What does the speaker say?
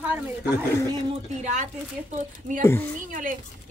Me dijo, ay, Memo, tirate, si esto, mira, tu niño le...